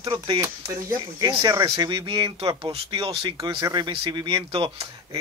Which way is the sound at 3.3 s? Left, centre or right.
Right.